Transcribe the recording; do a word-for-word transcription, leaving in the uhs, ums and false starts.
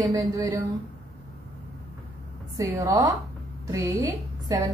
ചെയ്യുമ്പോൾ എന്ത് വരും? Zero three seven.